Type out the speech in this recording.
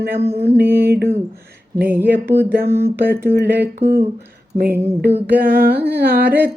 నేడు నెయ్యపు దంపతులకు మెండుగా.